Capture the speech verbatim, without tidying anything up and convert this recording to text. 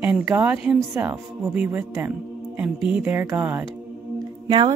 And God himself will be with them and be their God. Now.